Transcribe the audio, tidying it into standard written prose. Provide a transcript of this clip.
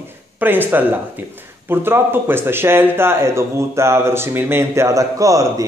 preinstallati. Purtroppo questa scelta è dovuta verosimilmente ad accordi.